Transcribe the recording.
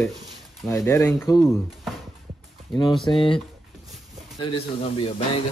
Like, that ain't cool. You know what I'm saying? I knew this was gonna be a banger.